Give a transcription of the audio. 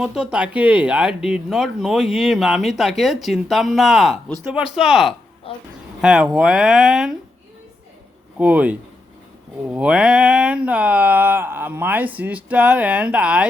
মতো তাকে। I did not know him, আমি তাকে চিনতাম না। বুঝতে পারছ? হ্যাঁ। হোয়েন কই? When my sister and I.